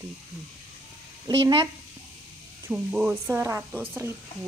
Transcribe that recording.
Linet jumbo 100.000.